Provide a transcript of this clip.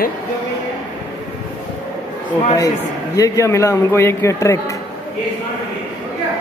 ओ guys, ये क्या मिला हमको, एक ट्रैक।